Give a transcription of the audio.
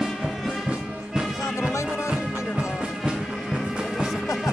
Die gaan er alleen maar uit om binnen te halen.